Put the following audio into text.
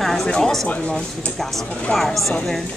They also belong to the gospel choir. So then